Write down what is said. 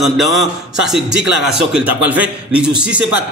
Anndan an, sa se deklarasyon ke l ta pral fè, li di w si se pa.